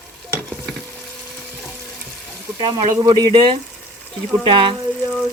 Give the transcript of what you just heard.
കുട്ടാ, മുളക് പൊടിയിട് ചിരിക്കുട്ടാ.